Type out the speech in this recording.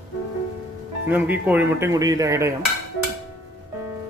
ഇനി നമുക്ക് ഈ കോഴിമുട്ടയും കൂടി ഇതിൽ ആഡ് ചെയ്യാം.